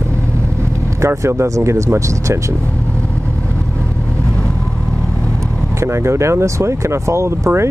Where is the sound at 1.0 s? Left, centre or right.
Right.